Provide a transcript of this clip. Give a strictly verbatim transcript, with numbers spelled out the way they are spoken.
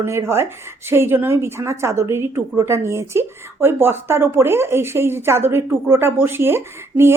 হয়, সেই জন্য আমি বিছানার চাদরেরই টুকরোটা নিয়েছি। ওই বস্তার ওপরে এই সেই চাদরের টুকরোটা বসিয়ে নিয়ে।